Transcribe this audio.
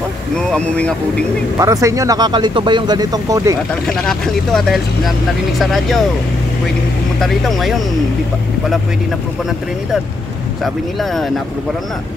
No, amo mi nga coding mi. Para sa inyo, nakakalito ba yung ganitong coding? Talaga nakakalito dahil narinig sa radyo, pwedeng pumunta rito. Ngayon, di pala pwede na-aproba ng Trinidad. Sabi nila, na-aprobaran na.